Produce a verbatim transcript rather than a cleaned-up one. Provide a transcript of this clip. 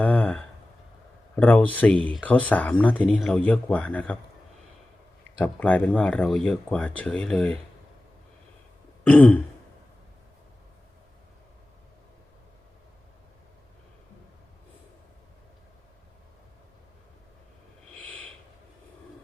เราสี่เขาสามนะทีนี้เราเยอะกว่านะครับ กลับกลายเป็นว่าเราเยอะกว่าเฉยเลย